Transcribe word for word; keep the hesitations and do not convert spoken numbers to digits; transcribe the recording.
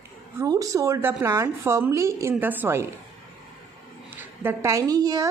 Roots hold the plant firmly in the soil. The tiny hair.